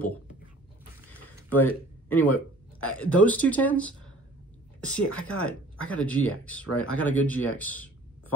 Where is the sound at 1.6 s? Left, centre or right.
Centre.